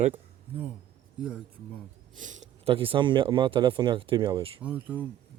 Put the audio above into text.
No, jaki mam? Taki sam ma telefon jak ty miałeś. Ale to.